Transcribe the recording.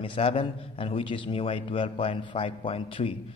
7 and which is MIUI 12.5.3.